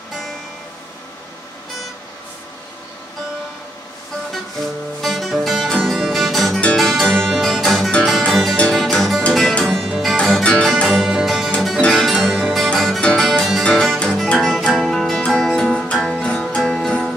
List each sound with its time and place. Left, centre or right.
5.0 s music: centre